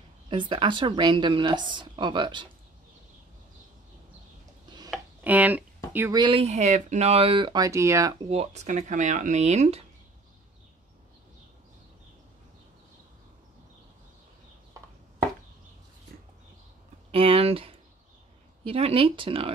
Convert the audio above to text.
Is the utter randomness of it. And you really have no idea what's going to come out in the end. And you don't need to know.